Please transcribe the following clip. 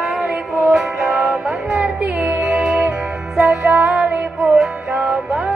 Sekalipun kau mengerti, sekalipun kau.